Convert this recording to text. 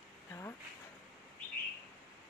Đó.